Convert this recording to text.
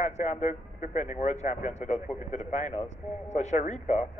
Can't say I'm the defending world champion, so don't put me to the finals. So Shericka